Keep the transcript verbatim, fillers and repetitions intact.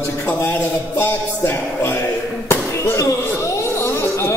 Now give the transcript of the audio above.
You come out of the box that way.